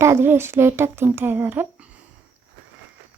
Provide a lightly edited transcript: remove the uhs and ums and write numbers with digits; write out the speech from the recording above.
ಆದರೂ ಎಷ್ಟು ಲೇಟಾಗಿ ತಿಂತಾಯಿದ್ದಾರೆ.